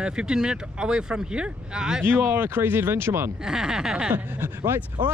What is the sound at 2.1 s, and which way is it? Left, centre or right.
Speech, right.